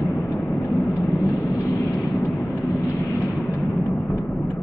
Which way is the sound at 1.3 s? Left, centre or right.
Left.